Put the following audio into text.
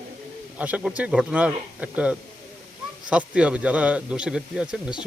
আশা করছি ঘটনার একটা শাস্তি হবে, যারা দোষী ব্যক্তি আছেন নিশ্চয়ই।